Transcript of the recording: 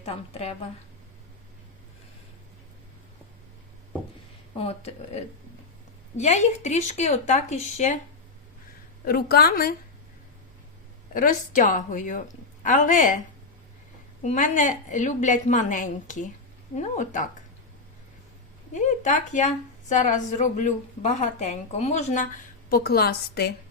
Там треба. От. Я їх трішки отак іще руками розтягую. Але у мене люблять маленькі. Ну, отак. І так я зараз зроблю багатенько. Можна покласти.